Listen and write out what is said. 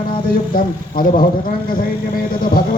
నాదయుక్తం అది బహుచతురంగ సైన్యమేతద్. భగవ.